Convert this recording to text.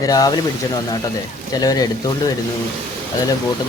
രാവിലെ പിടിച്ചോണ്ട് വന്ന കേട്ടോ. അതെ, ചിലവർ എടുത്തുകൊണ്ട് വരുന്നു. അതുപോലെ ബോട്ട്.